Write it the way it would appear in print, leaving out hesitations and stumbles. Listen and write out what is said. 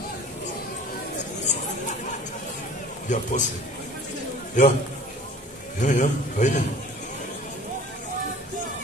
Ja poslije. Ja, hajde.